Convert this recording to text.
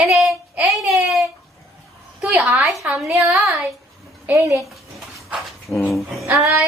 নে, এই নে, তুই আয়, সামনে আয়, এই নে। আয়।